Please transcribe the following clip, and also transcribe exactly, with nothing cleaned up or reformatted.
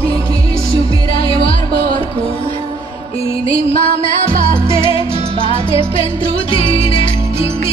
Și iubirea e oarbă oricum. Inima mea bate, bate pentru tine.